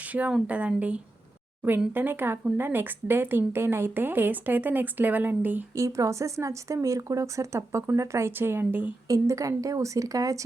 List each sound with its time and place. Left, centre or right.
0.0 s a sound: right
0.4 s speech: right
1.9 s speech: right
5.7 s a woman's voice: right
8.4 s speech: right
9.0 s a woman's voice: right